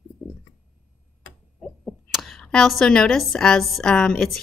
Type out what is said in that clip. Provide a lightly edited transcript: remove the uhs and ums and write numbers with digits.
I also notice as it's